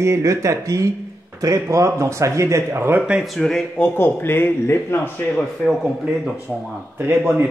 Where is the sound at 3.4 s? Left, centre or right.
Centre.